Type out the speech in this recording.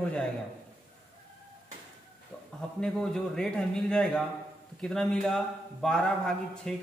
हो जाएगा। तो अपने को जो रेट है मिल जाएगा, तो कितना मिला, 12 भागित 6।